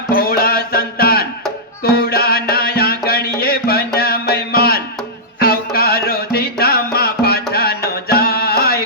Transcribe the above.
ભોળા સંતાન, કુડાના આંગણીએ બન્યા મહેમાન, આવકારો દીધામાં પાછા નો જાય.